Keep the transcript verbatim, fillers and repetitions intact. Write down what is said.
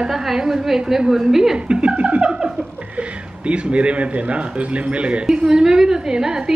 हाय, मुझ में इतने गुण भी हैं। तीस मेरे में थे ना, तो इसलिए मिल गए। तीस मुझ में भी तो थे ना।